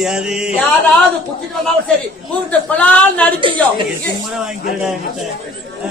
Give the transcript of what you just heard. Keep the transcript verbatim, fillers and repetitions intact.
யாராவது குத்திட்டு வந்தாலும் சரி கூப்பிட்டு பலால் நடிப்பீங்க. முறை வாங்கிக்கிறடா என்கிட்ட.